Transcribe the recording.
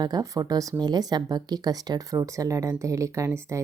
ಆಗ ಫೋಟೋಸ್ ಮೇಲೆ ಸಬ್ಬಕ್ಕಿ custard fruit salad ಅಂತ ಹೇಳಿ ಕಾಣಿಸ್ತಾ ಇದೆ.